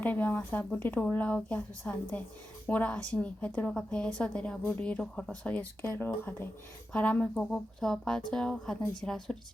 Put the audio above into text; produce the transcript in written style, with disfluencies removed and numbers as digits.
명하사 물 위로 올라오게 하소서 한데 오라 하시니 베드로가 배에서 내려 물 위로 걸어서 예수께로 가되 바람을 보고 무서워 빠져 가는지라.